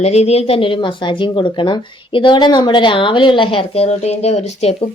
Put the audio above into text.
രീതിയിൽ തന്നെ ഒരു മസാജിങ് കൊടുക്കണം. ഇതോടെ നമ്മുടെ രാവിലെയുള്ള ഹെയർ കെയർ റൂട്ടീന്റെ ഒരു സ്റ്റെപ്പ്.